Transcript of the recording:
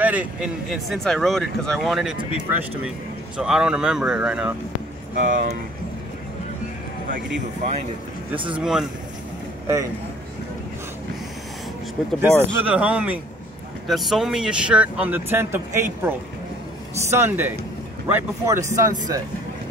Read it and since I wrote it because I wanted it to be fresh to me, so I don't remember it right now. If I could even find it. This is one. Hey. Spit the bars. This is for the homie that sold me a shirt on the 10th of April, Sunday, right before the sunset.